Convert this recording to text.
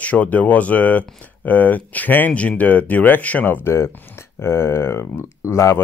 Showed there was a change in the direction of the lava.